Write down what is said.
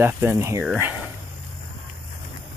Step in here.